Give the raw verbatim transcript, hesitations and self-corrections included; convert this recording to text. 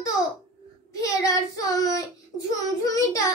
তো। ফেরার সময় ঝুমঝুমিটা।